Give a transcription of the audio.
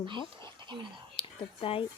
তো প্রায়।